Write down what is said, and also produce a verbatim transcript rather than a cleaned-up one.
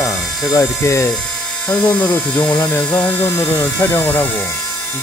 제가 이렇게 한 손으로 조종을 하면서 한 손으로는 촬영을 하고.